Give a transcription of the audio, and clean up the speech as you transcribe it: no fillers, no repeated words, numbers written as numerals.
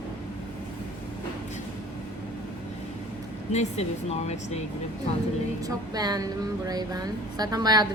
Ne hissediyorsun Norveç'le ilgili, bu tatille ilgili? Çok beğendim burayı ben. Zaten bayağıdır